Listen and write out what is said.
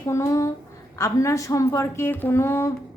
কোনো আপনার সম্পর্কে কোনো।